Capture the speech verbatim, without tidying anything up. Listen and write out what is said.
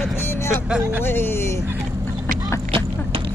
Ini aku, weh.